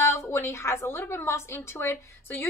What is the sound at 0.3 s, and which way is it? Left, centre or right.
A woman's voice, left.